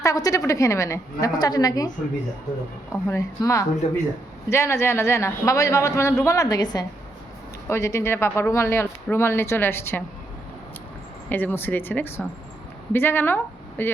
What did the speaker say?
তাকে চেটে পুটে খেয়ে নেবে না। দেখো চাটে নাকি। ওরে মা, যায় না যায় না যায় না। বাবা বাবা তোমার রুমাল আনতে গেছে। ওই যে টিনটিনে পাপা রুমাল নিয়ে চলে আসছে। এই যে মুছে দিচ্ছে, দেখছো? ভিজা কেন? ওই যে।